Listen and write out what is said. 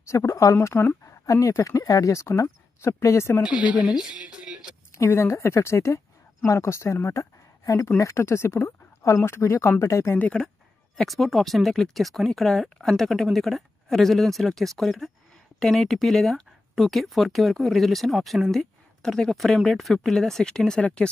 So ఇప్పుడు almost మనం అన్ని ఎఫెక్ట్స్ని యాడ్ చేసుకున్నాం. సో ప్లే చేస్తే మనకు వీడియో అనేది ఈ విధంగా ఎఫెక్ట్స్ అయితే మనకు వస్తాయి అనమాట. అండ్ ఇప్పుడు నెక్స్ట్ వచ్చేసి ఇప్పుడు almost video complete అయిపోయింది. ఇక్కడ ఎక్స్పోర్ట్ ఆప్షన్ మీద క్లిక్ చేసుకొని ఇక్కడ అంతకంటే ముందు ఇక్కడ రెజల్యూషన్ సెలెక్ట్ చేసుకోవాలి. ఇక్కడ 1080p లేదా 2K 4K వరకు రెజల్యూషన్ ఆప్షన్ ఉంది. తర్వాత ఇక్కడ ఫ్రేమ్ రేట్ 50 లేదా 60 సెలెక్ట్.